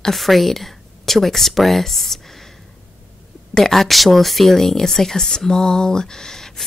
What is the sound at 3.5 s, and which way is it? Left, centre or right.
Speech, centre.